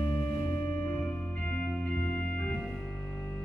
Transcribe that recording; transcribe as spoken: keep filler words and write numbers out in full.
(no speech)